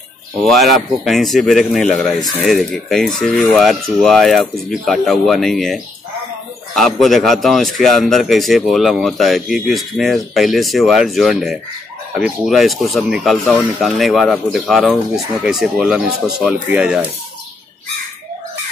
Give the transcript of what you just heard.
Wire आपको कहीं से ब्रेक नहीं लग रहा है इसमें। ये देखिए कहीं से भी वायर चूहा या कुछ भी काटा हुआ नहीं है। आपको दिखाता हूँ इसके अंदर कैसे प्रॉब्लम होता है, क्योंकि इसमें पहले से वायर जॉइंट है। अभी पूरा इसको सब निकालता हूँ, निकालने के बाद आपको दिखा रहा हूँ कि इसमें कैसे प्रॉब्लम इसको सॉल्व किया जाए।